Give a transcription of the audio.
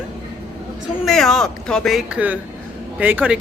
송내역 더 베이커리.